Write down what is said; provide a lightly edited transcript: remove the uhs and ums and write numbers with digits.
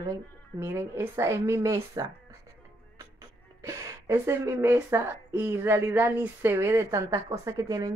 Miren, esa es mi mesa. Esa es mi mesa y en realidad ni se ve de tantas cosas que tienen.